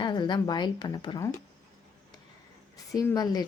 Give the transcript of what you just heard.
அதில் தான் பாயில் பண்ண போகிறோம். சீம்பால்.